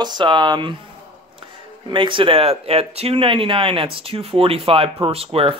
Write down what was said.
Makes it at $2.99, that's $2.45 per square